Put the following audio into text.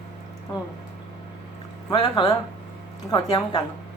มาแล้วค่ะเด้อ กินข้าวเที่ยงนำกัน